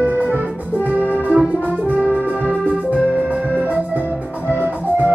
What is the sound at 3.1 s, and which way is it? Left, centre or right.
Organ, right.